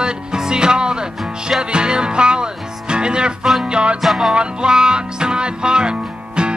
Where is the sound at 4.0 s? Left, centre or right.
Centre.